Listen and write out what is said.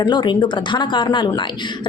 రెండు ప్రధాన కారణాలున్నాయి.